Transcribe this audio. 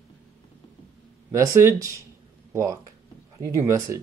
Message? Lock. How do you do message?